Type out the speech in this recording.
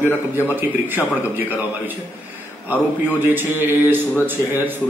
કબજામાંથી એક રિક્ષા પણ કબજે કરવામાં આવી છે. આરોપીઓ જે છે એ સુરત શહેર, સુરત